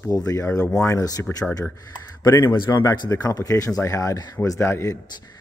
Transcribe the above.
The wine of the supercharger. But anyways, going back to the complications I had was that it.